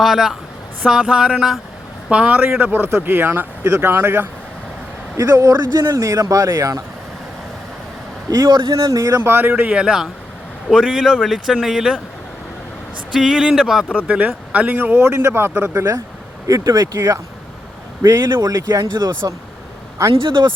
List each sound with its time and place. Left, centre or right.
0.0 s speech: centre
2.7 s speech: right
5.2 s speech: right
5.9 s speech: right
8.3 s speech: right
9.3 s speech: right
9.7 s speech: centre
13.1 s speech: centre
13.9 s speech: right
14.9 s speech: right
16.5 s speech: right
18.4 s speech: right
20.0 s speech: right